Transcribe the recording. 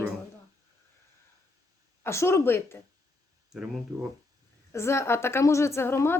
Да. А що робити? Ремонтувати. А така може це громада?